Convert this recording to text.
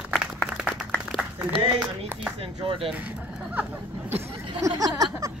Today, Amitis and Jordan.